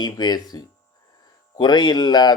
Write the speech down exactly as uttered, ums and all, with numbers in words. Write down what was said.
பேசு. குறையில்லாத.